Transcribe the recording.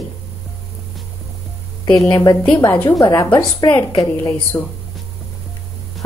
તેલને બધી બાજુ બરાબર સ્પ્રેડ કરી લઈશું.